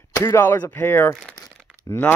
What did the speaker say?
$2 a pair.